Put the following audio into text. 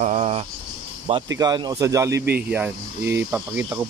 Vatican o sa Jollibee. Yan, ipapakita ko.